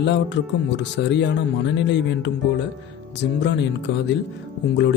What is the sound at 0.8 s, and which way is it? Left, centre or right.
Speech, left.